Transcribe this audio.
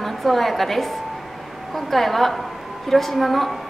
松尾彩香です。今回は広島の